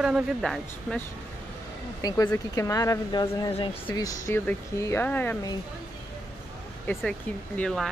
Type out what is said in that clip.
Novidade, mas tem coisa aqui que é maravilhosa, né, gente? Esse vestido aqui, ai, amei. Esse aqui lilás.